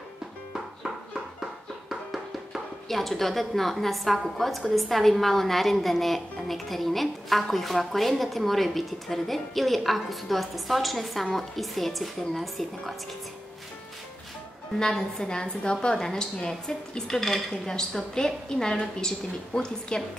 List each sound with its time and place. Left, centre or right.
1.4 s speech: centre
14.8 s a woman's voice: centre